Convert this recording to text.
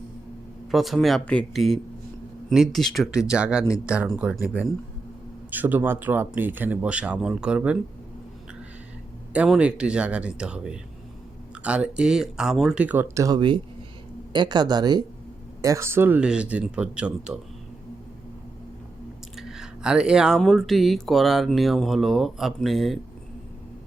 প্রথমে আপনি একটি নির্দিষ্ট একটি জায়গা নির্ধারণ করে নেবেন। শুধুমাত্র আপনি এখানে বসে আমল করবেন এমন একটি জায়গা নিতে হবে। আর এই আমলটি করতে হবে একাধারে 41 দিন পর্যন্ত। আর এই আমলটি করার নিয়ম হলো আপনি